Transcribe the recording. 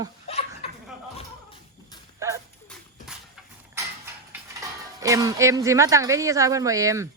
เอ็ม เอ็มสิมาตั้งเวทีซอยเพิ่นบ่เอ็ม